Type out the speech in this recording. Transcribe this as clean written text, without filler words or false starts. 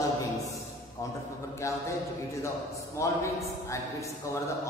Wings. Counter paper क्या होता है? It is the small wings and it's cover the.